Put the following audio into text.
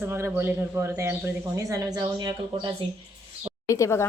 समग्र बोले नृपवर तयान प्रती कोणी जाणव जाऊन अकलकोटाचे. इथे बघा.